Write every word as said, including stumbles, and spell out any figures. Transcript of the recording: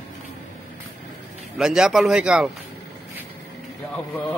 Belanja apa lu, Haikal? Ya Allah.